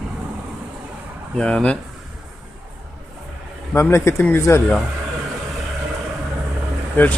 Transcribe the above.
Yani memleketim güzel ya. Gerçekten.